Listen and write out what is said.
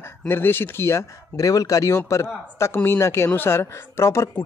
निर्देशित किया। ग्रेवल कार्यों पर तकमीना के अनुसार प्रॉपर।